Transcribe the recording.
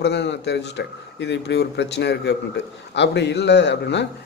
தான் நான் தெரிஞ்சுட்டேன் இது இப்படி ஒரு பிரச்சனை இருக்குது அப்படின்ட்டு. அப்படி இல்லை அப்படின்னா.